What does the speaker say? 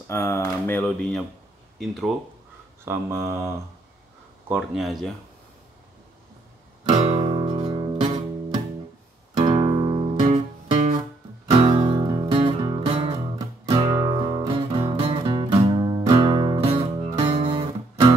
Melodinya intro sama chordnya aja.